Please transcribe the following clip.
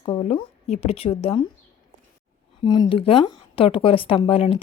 ఇప్పుడు చూద్దాం. ముందుగా తోటకూర స్తంభాలను.